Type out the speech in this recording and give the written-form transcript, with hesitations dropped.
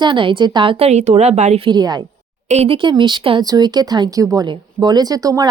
জানায় যে তাড়াতাড়ি তোরা বাড়ি ফিরে আয়। এইদিকে মিশকা জয়ীকে thank you বলে, বলে যে তোমার।